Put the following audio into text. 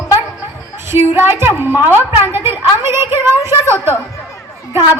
पण शिवरायाच्या मावळ प्रांतातील आम्ही देखील वंशच होतो.